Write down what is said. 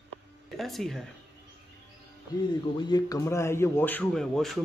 ऐसी है। ये देखो भाई, ये कमरा है, ये वॉशरूम है, वॉशरूम।